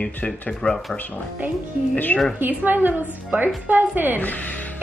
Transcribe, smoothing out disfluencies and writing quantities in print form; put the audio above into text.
You to grow personally. Thank you. It's true. He's my little spokesperson.